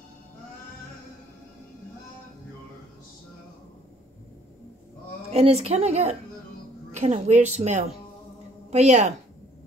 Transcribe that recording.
And it's kind of got kind of weird smell. But yeah.